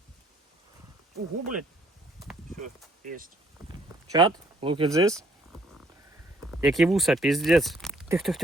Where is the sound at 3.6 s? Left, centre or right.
Centre.